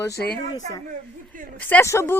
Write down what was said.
Дивися. Все, що було.